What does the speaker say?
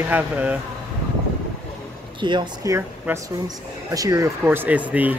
They have a kiosk here, restrooms. Ashiri, of course, is the